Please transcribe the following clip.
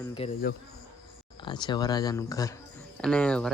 ઘરે જો, આ છે વરાજાનું ઘર અને.